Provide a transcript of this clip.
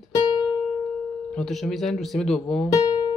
نوتش رو می‌زنید رو سیم دوم.